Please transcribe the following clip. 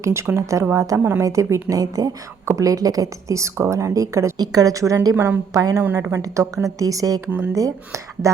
ఉడికించుకున్న తర్వాత మనమైతే వీటిని అయితే ఒక ప్లేట్లోకి అయితే తీసుకోవాలండి. ఇక్కడ చూడండి, మనం పైన ఉన్నటువంటి తొక్కను తీసేయకముందే.